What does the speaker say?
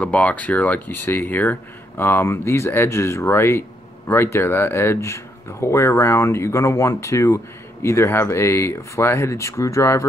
The box here, like you see here, these edges right there, that edge, the whole way around, you're going to want to either have a flat-headed screwdriver.